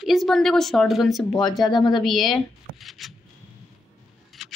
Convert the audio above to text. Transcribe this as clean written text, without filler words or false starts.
इस बंदे को शॉटगन से बहुत ज़्यादा मतलब ये है।